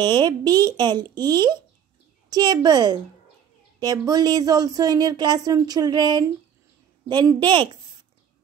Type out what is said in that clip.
A-B-L-E, table. Table is also in your classroom, children. Then desk.